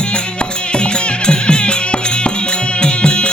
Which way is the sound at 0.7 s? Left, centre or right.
Left.